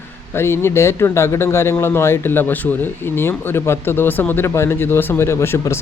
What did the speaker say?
കാര്യം ഇനി ഡേറ്റുണ്ട്, അകിടും കാര്യങ്ങളൊന്നും ആയിട്ടില്ല പശുവിന്. ഇനിയും ഒരു 10 ദിവസം മുതൽ 15 ദിവസം വരെ പശു.